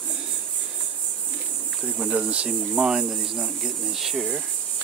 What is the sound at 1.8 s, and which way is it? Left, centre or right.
Speech, centre.